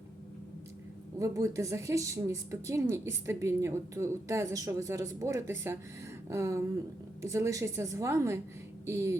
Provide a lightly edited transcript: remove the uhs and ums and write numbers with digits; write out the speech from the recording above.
Ви будете захищені, спокійні і стабільні. От те, за що ви зараз боретеся, залишиться з вами і.